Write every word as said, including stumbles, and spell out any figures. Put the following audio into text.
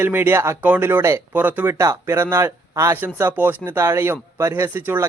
Media അക്കൗണ്ടിലൂടെ പുറത്തുവിട്ട പിറന്നാൾ ആശംസാ പോസ്റ്റിന് താഴെയും പരിഹസിച്ചുള്ള.